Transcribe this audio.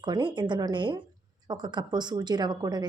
కొని ఇందులోనే ఒక కప్పు సూజీ రవ్వ కూడా.